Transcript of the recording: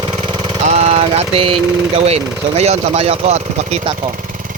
Ang ating gawin. So ngayon, samahan niyo ako at ipakita ko.